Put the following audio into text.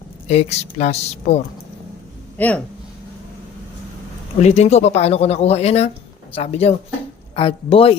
X plus 4. Ayan. Ulitin ko, paano ko nakuha yan ha. Sabi daw, at boy.